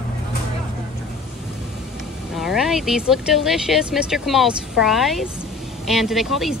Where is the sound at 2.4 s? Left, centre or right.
Centre.